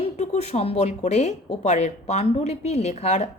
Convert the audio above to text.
টুকু সম্বল করে ওপারের পাণ্ডুলিপি লেখার।